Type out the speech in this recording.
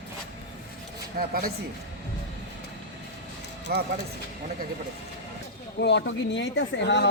হ্যাঁ, পাঠাইছি। হ্যাঁ, পাঠাইছি, অনেক আগে পাঠাইছি। অটো কি নিয়ে আইতাছে?